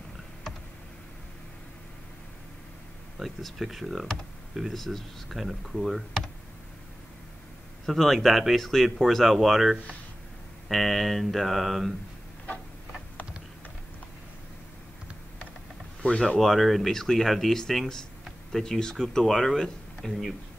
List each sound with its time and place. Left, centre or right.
3.2 s speech: centre
7.8 s speech: centre
16.0 s speech: left
16.3 s speech: centre